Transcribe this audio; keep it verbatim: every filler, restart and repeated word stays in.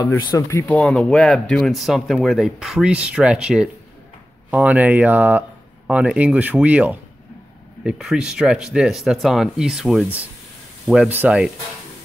There's some people on the web doing something where they pre-stretch it on a uh, on an English wheel. They pre-stretch this. That's on Eastwood's website.